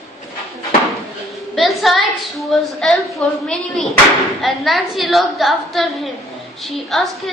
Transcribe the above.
Bill Sikes was ill for many weeks, and Nancy looked after him. She asked.